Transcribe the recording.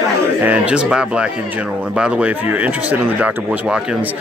And just buy black in general. And by the way, if you're interested in the Dr. Boyce Watkins